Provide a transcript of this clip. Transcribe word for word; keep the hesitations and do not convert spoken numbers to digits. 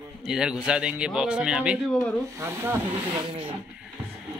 इधर घुसा देंगे बॉक्स में अभी। দিব পারো, হালকা আছে, বেশি।